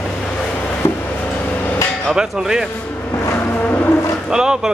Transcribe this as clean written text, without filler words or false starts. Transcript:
A ver, sonríe. No, no, pero.